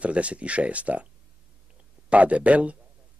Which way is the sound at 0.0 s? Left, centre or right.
Right.